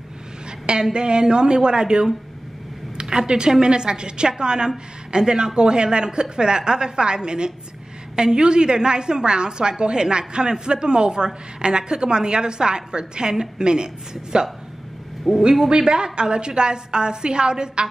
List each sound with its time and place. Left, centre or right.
0.9 s a woman's voice: right
15.2 s a man's voice: centre
15.7 s a woman's voice: right